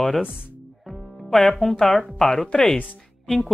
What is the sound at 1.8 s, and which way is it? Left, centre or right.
Speech, centre.